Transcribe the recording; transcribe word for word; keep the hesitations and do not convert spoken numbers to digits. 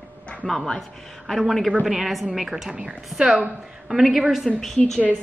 Mom life. I don't wanna give her bananas and make her tummy hurt. So I'm gonna give her some peaches.